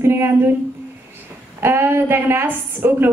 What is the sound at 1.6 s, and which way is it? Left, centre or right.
A woman's voice, right.